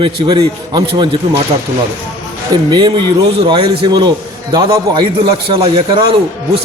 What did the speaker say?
చివరి అంశం అని చెప్పి మాట్లాడుతున్నారు. మేము ఈరోజు రాయలసీమలో దాదాపు 5 లక్షల ఎకరాలు.